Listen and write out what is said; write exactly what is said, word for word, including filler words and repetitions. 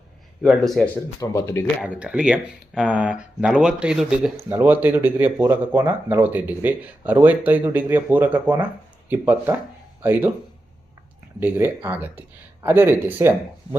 ಇವೆರಡು ಸೇರಿಸಿದ್ರೆ ತೊಂಬತ್ತು ಡಿಗ್ರಿ ಆಗುತ್ತೆ. ಅಲ್ಲಿಗೆ ನಲವತ್ತೈದು ಡಿಗ್ರಿ ನಲವತ್ತೈದು ಡಿಗ್ರಿಯ ಪೂರಕ ಕೋನ ನಲವತ್ತೈದು ಡಿಗ್ರಿ, ಅರವತ್ತೈದು ಡಿಗ್ರಿಯ ಪೂರಕ ಕೋನ ಇಪ್ಪತ್ತ ಐದು ಡಿಗ್ರಿ ಆಗುತ್ತೆ. ಅದೇ ರೀತಿ ಸೇಮ್.